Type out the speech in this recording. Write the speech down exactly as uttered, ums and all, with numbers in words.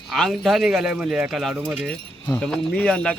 अंगठा निघालाय म्हणजे एका लाडूमध्ये. तर मग मी यांना.